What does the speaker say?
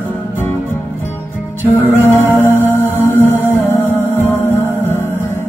To rise.